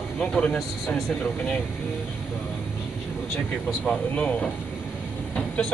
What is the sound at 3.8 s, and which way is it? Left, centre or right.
Speech, centre.